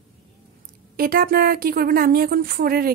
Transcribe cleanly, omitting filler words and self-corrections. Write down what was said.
এটা আপনারা কি করবেন, আমি এখন 4-এ।